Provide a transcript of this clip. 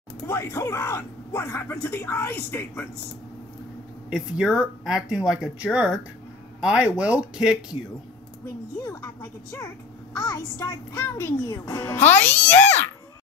Wait, hold on! What happened to the I statements? If you're acting like a jerk, I will kick you. When you act like a jerk, I start pounding you. Hi-ya!